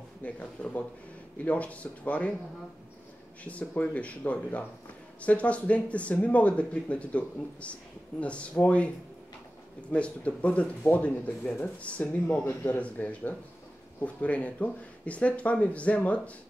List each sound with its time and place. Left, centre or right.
0.2 s speech: centre
3.4 s speech: left
9.9 s speech: centre